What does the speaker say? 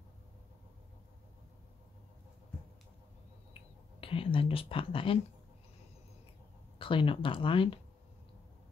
Okay, and then just pat that in. Clean up that line.